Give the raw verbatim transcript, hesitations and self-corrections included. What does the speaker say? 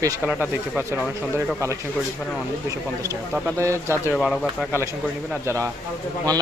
Paste কালারটা দেখতে পাচ্ছেন, অনেক সুন্দর, এটাও কালেকশন করে নিতে পারেন অনলি দুশো পঞ্চাশ টাকা। তো আপনাদের যার যাবে ভালো আপনারা কালেকশন করে নেবেন। আর যারা।